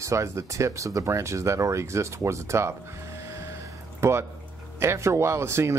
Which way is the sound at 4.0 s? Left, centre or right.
Right.